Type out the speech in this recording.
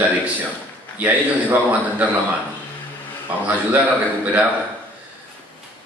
La adicción. Y a ellos les vamos a tender la mano. Vamos a ayudar a recuperar.